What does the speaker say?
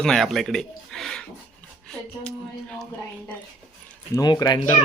नाही आपल्या इकडे. त्याच्यामुळे no grinder. No grinder.